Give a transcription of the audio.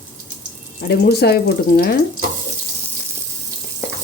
அப்படியே முழுசாகவே போட்டுக்கோங்க.